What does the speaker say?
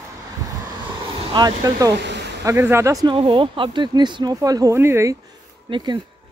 आजकल तो अगर ज़्यादा स्नो हो, अब तो इतनी स्नोफॉल हो नहीं रही, लेकिन।